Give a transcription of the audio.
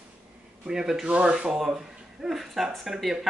We have a drawer full of, ooh, that's going to be a